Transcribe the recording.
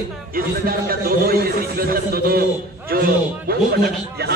जिस प्रकार का दो दो सिचुएशन, दो दो जो मूव।